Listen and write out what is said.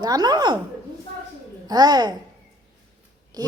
জানো? হ্যাঁ।